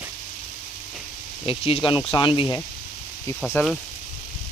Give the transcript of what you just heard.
एक चीज़ का नुकसान भी है कि फसल।